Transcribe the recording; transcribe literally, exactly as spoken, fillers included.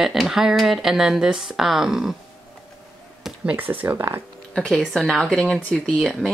And hire it, and then this um, makes this go back. Okay, so now getting into the main.